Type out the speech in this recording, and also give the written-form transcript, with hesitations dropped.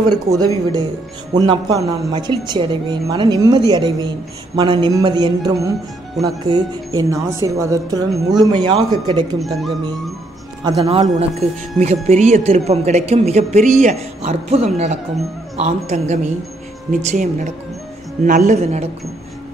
உதவிவிடு. உன் அப்பா நான் மகிழ்ச்சி அடைவேன், மன நிம்மதி அடைவேன். மன நிம்மதி என்றும் உனக்கு என் ஆசீர்வாதத்துடன் முழுமையாக கிடைக்கும் தங்கமே. அதனால் உனக்கு மிகப்பெரிய திருப்பம் கிடைக்கும், மிகப்பெரிய அற்புதம் நடக்கும். ஆம் தங்கமே, நிச்சயம் நடக்கும், நல்லது நடக்கும்.